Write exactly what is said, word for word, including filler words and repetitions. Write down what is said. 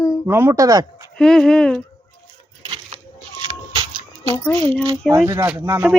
নম্বরটা দেখ। হুম হুম। ভয় লাগে ওই। না না।